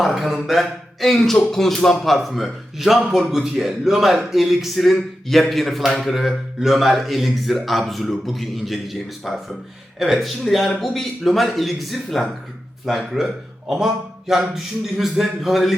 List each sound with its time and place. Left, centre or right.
0.0 s a man's voice: centre